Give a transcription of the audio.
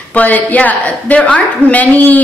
But yeah, there aren't many